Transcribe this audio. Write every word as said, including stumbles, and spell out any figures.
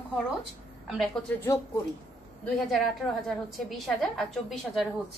খরচ আমরা একত্রে যোগ করি, দুই হাজার আঠারো হাজার হচ্ছে বিশ হাজার, আর চব্বিশ হাজার হচ্ছে।